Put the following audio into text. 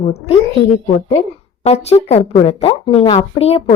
ஊற்றி திரி போட்டு பச்சை கற்பூரத்தை நீங்கள் அப்படியே.